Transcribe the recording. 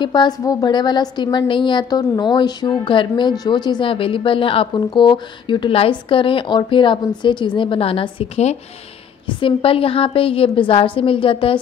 के पास वो बड़े वाला स्टीमर नहीं है तो नो इशू, घर में जो चीज़ें अवेलेबल हैं आप उनको यूटिलाइज़ करें और फिर आप उनसे चीज़ें बनाना सीखें। सिंपल यहाँ पे ये बाज़ार से मिल जाता है।